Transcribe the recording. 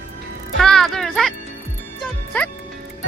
하나, 둘, 셋! 셋!